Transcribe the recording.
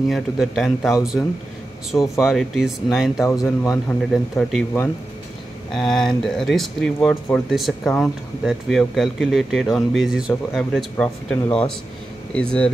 Near to the 10,000. So far it is 9,131. And risk reward for this account that we have calculated on basis of average profit and loss is a